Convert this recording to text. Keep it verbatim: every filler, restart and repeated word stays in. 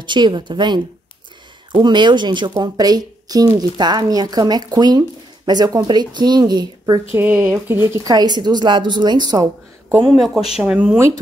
Tá vendo? O meu, gente, eu comprei King, tá? A minha cama é Queen, mas eu comprei King porque eu queria que caísse dos lados o lençol. Como o meu colchão é muito